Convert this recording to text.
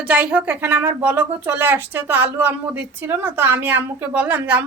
যাই হোক, এখানে আমার বলকও চলে আসছে। তো আলু আম্মু দিচ্ছিল না, তো আমি আম্মুকে বললাম যে আম্মু।